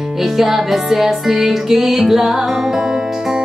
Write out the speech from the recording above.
Ich habe es erst nicht geglaubt.